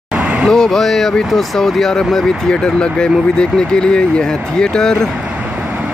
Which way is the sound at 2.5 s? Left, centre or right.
Centre.